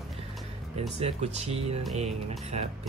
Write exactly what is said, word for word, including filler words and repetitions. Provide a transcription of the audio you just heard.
เป็นเสื้อกุชชี่นั่นเองนะครับ